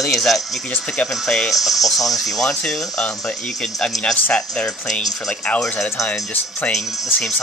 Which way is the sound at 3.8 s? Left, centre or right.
Left.